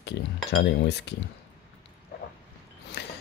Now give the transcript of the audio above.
加点 whisky。